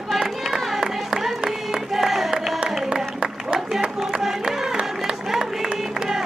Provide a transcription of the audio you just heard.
Acompanhar nesta brincadeira, vou te acompanhar nesta brincadeira.